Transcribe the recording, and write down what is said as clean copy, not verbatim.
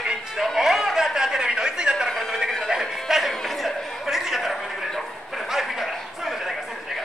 インチの大型テレビといつになったらこれ止めてくれるの？大丈夫、これいつになったら止めてくれるの？これ前振りだから、そういうのじゃないから、そういうのじゃないから。